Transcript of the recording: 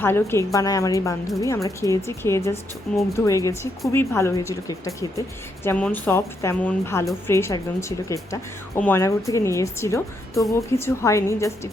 ভালো কেক বানায় আমার এই বান্ধবী। আমরা খেয়েছি, খেয়ে জাস্ট মুগ্ধ হয়ে গেছি। খুবই ভালো হয়েছিল কেকটা খেতে, যেমন সফট তেমন ভালো, ফ্রেশ একদম ছিল কেকটা। ও ময়নাগুড়ি থেকে নিয়ে এসেছিলো, তবুও কিছু হয়নি, জাস্ট।